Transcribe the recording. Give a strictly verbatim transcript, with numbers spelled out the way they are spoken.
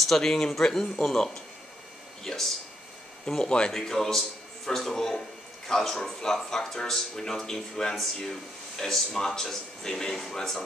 Studying in Britain or not? Yes. In what way? Because, first of all, cultural factors will not influence you as much as they may influence some.